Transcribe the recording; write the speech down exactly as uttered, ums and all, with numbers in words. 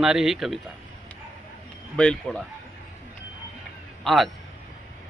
ही कविता बैलपोळा. आज.